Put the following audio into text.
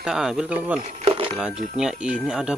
Kita ambil teman-teman. Selanjutnya ini ada